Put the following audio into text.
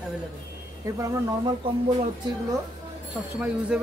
Available. এরপর আমরা normal কম্বল হচ্ছে এগুলো সবসময় ইউজেবল।